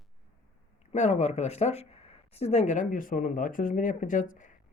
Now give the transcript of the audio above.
Merhaba arkadaşlar. Sizden gelen bir sorunun daha çözümünü yapacağız.